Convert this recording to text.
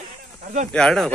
ಏ.